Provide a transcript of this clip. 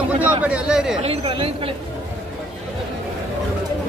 ಮುಂದೆ ಹೋಗ್ಬೇಡಿ, ಅಲ್ಲೇ ಇರಿ. ಅಲ್ಲೇ ನಿಂತ್ಕೊಳ್ಳಿ, ಅಲ್ಲೇ ನಿಂತ್ಕೊಳ್ಳಿ.